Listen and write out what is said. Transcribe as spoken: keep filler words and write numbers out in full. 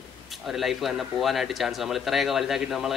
അവരുടെ ലൈഫ് തന്നെ പോകാനായിട്ട് ചാൻസ്. നമ്മൾ ഇത്രയൊക്കെ വലുതാക്കിയിട്ട് നമ്മൾ.